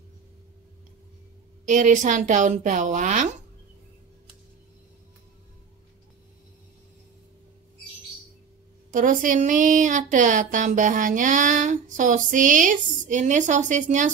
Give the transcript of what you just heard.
irisan daun bawang. Terus ini ada tambahannya sosis. Ini sosisnya